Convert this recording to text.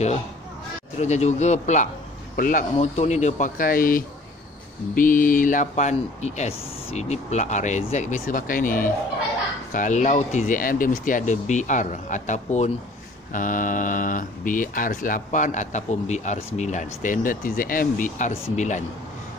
Seterusnya juga plug. Plug motor ni dia pakai B8ES. Ini plug RZ biasa pakai ni. Kalau TZM dia mesti ada BR ataupun BR8 ataupun BR9. Standard TZM BR9.